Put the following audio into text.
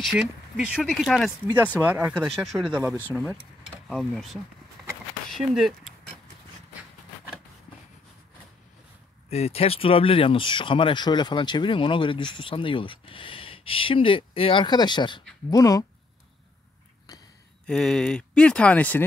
İçin bir şurada iki tane vidası var arkadaşlar. Şöyle de alabilirsin Ömer. Almıyorsun. Şimdi ters durabilir yalnız. Şu kamerayı şöyle falan çeviriyorum. Ona göre düz tutsan da iyi olur. Şimdi arkadaşlar bunu bir tanesini.